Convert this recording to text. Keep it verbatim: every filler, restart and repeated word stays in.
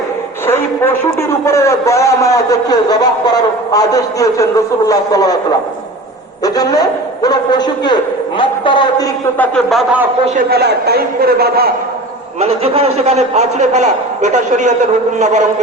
সেই পশুটির উপরে দয়া মায়া দেখিয়ে জবাহ করার আদেশ দিয়েছেন রাসূলুল্লাহ সাল্লাল্লাহু আলাইহি ওয়াসাল্লাম। এজন্য কোন পশুকে মাত্রার অতিরিক্ত তাকে বাধা, কষে ফেলা, টাইট করে বাঁধা, মানে যেখানে সেখানে আছড়ে ফেলা, এটা শরীয়তের হুকুম না, বরং।